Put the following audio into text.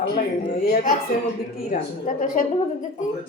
ভালো লাগে না এই মাছের মধ্যে কি রান্না? তা তো সেদ্ধ মধ্যে দিতি।